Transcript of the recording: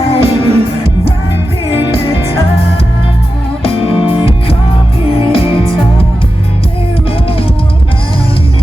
รักเพียงแต่เธอ ขอเพียงเธอได้รู้ว่า